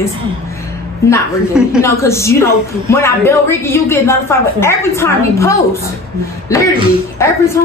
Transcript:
Not ringing, you know, because you know when I bell ringing, you get notified. But every time we post, literally every time.